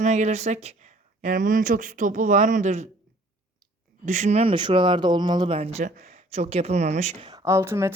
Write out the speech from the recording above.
Gelirsek, yani bunun çok stopu var mıdır düşünmüyorum da şuralarda olmalı bence. Çok yapılmamış. 6 metre.